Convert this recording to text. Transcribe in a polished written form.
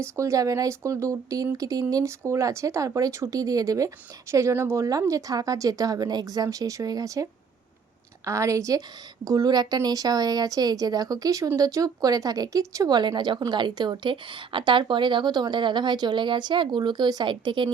School যাবে না, school 2 দিন কি 3 দিন স্কুল আছে, তারপরে ছুটি দিয়ে দেবে। সেই জন্য বললাম যে থাক, আর যেতে হবে না, এক্সাম শেষ হয়ে গেছে। আর এই যে গুলুর একটা নেশা হয়ে গেছে, এই যে দেখো কি সুন্দর চুপ করে থাকে, কিচ্ছু বলে না যখন গাড়িতে ওঠে। আর তারপরে দেখো তোমাদের দাদাভাই চলে গেছে, আর গুলুকে ওই সাইড থেকে।